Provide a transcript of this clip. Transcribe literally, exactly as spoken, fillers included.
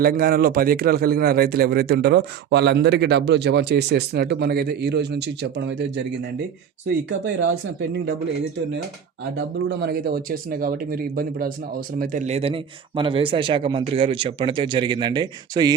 తెలంగాణలో పది ఎకరాలు కలిగిన రైతులు ఎవరైతే ఉంటారో వాళ్ళందరికీ డబ్బులు జమ చేసేస్తున్నట్టు మనకైతే ఈ రోజు నుంచి చెప్పడం అయితే జరిగిందండి. సో ఇకపై రావాల్సిన పెండింగ్ డబ్బులు ఏదైతే ఉన్నాయో ఆ డబ్బులు కూడా మనకైతే వచ్చేస్తున్నాయి కాబట్టి మీరు ఇబ్బంది పడాల్సిన అవసరం అయితే లేదని మన వ్యవసాయ శాఖ మంత్రి గారు చెప్పడం అయితే జరిగిందండి. సో ఈ.